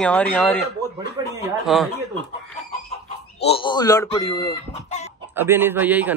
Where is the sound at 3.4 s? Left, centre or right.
Centre.